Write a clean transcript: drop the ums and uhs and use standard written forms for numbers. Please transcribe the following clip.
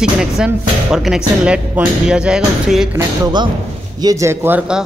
Connection और connection late point दिया जाएगा, उससे ये कनेक्ट होगा। ये जैक्वार का